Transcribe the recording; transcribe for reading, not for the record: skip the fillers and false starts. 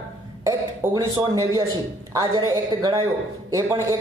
Act 1989, આ જ્યારે act ઘડાયો એ પણ એક.